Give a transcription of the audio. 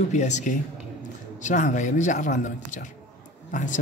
QPSK ايش راح نغير؟ نجي على ال random integer، راح نسوي.